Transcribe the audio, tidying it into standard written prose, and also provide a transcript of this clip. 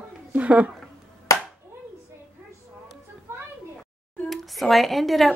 So I ended up